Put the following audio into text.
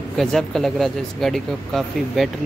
गजब का लग रहा है, जो इस गाड़ी को काफ़ी बेटर।